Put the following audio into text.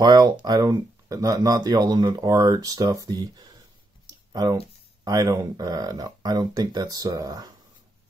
Pile. I don't, not the alternate art stuff. I don't think that's.